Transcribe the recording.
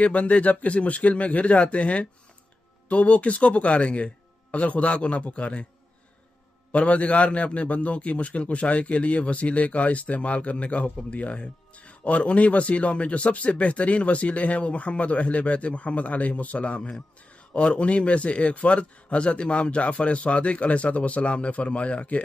बंदे जब किसी मुश्किल में घिर जाते हैं तो वो किसको पुकारेंगे अगर खुदा को ना पुकारें? परवरदिगार ने अपने बंदों की मुश्किल कुशाई के लिए वसीले का इस्तेमाल करने का हुक्म दिया है और उन्हीं वसीलों में जो सबसे बेहतरीन वसीले हैं वो मोहम्मद और अहले बैत मोहम्मद अलैहिस्सलाम हैं। और उन्हीं में से एक फ़र्द हज़रत इमाम जाफ़र सादिक अलैहिस्सलाम ने फरमाया कि।